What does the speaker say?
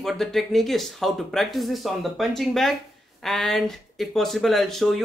What the technique is, how to practice this on the punching bag, and if possible I'll show you.